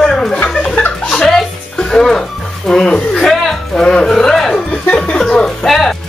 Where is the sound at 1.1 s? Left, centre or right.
Centre.